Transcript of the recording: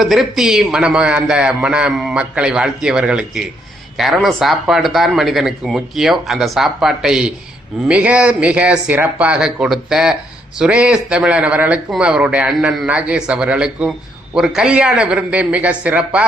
திருப்தி அந்த மக்களை வாழ்த்தியவர்களுக்கு. காரணம், சாப்பாடு தான் மனிதனுக்கு முக்கியம். அந்த சாப்பாட்டை மிக மிக சிறப்பாக கொடுத்த சுரேஷ் தமிழன் அவர்களுக்கும் அவருடைய அண்ணன் நாகேஷ் அவர்களுக்கும் ஒரு கல்யாண விருந்தை மிக சிறப்பாக.